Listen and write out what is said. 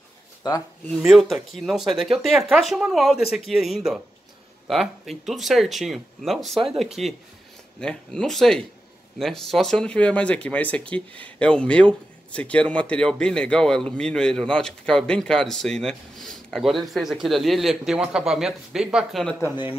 Tá? O meu tá aqui, não sai daqui. Eu tenho a caixa e o manual desse aqui ainda, ó. Tá? Tem tudo certinho. Não sai daqui, né? Não sei, né? Só se eu não tiver mais aqui. Mas esse aqui é o meu. Esse aqui era um material bem legal, alumínio aeronáutico. Ficava bem caro isso aí, né? Agora ele fez aquele ali, ele tem um acabamento bem bacana também.